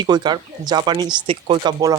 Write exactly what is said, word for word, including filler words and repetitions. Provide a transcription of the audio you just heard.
কই কার্প, জাপানি কই কার্প বলা।